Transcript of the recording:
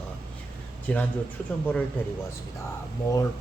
지난주 추전보를 데리고 왔습니다.